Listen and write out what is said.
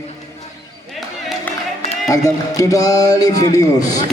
একদম totally failure.